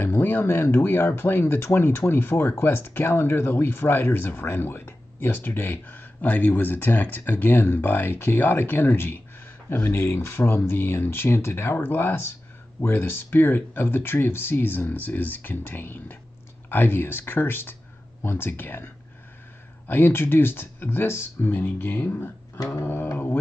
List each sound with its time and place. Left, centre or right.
0.0 s speech: left
10.1 s speech: left
19.9 s speech: left
22.6 s mantra: left
22.8 s speech: left